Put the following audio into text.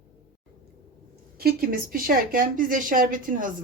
Kekimiz pişerken biz de şerbetini hazırlayalım.